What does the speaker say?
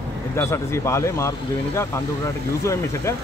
1815 මාර්තු 2 වෙනිදා කඳවුරට ගිවිසුමෙන් මිසක.